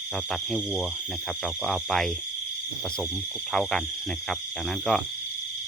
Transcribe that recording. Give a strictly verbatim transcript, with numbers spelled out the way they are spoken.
เราตัดให้วัวนะครับ เราก็เอาไป ผสมคลุกเคล้ากันนะครับ จากนั้นก็